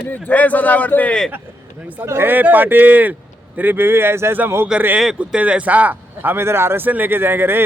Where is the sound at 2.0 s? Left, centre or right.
Right.